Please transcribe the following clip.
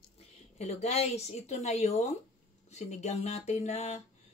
Hello guys, ito na yung sinigang natin na.